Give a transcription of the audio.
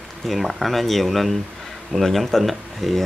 Nhưng mã nó nhiều nên mọi người nhắn tin thì.